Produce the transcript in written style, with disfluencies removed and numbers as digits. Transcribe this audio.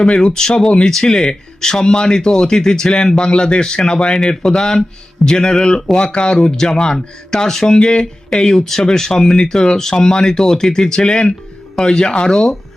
উৎসব ও মিছিলে সম্মানিত অতিথি ছিলেন বাংলাদেশ সেনাবাহিনীর প্রধান জেনারেল ওয়াকার-উজ্জামান। তার সঙ্গে এই উৎসবের সম্মানিত অতিথি ছিলেন ওই যে আরও